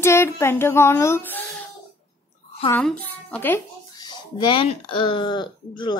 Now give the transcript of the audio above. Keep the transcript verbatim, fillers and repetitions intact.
Pentagonal humps. Okay, then uh,